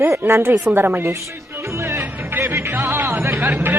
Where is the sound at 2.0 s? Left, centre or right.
Right.